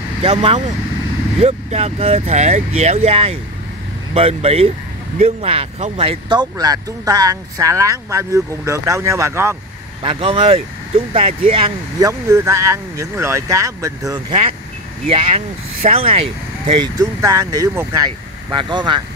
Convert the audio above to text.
Cho móng, giúp cho cơ thể dẻo dai, bền bỉ. Nhưng mà không phải tốt là chúng ta ăn xà láng bao nhiêu cũng được đâu nha bà con. Bà con ơi, chúng ta chỉ ăn giống như ta ăn những loại cá bình thường khác, và ăn 6 ngày thì chúng ta nghỉ một ngày bà con ạ.